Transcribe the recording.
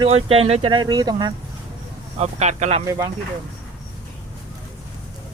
รื้อโอ้ยใจเลยจะได้รื้อตรงนั้น เอาประกาศกระหลำไปวางที่เดิม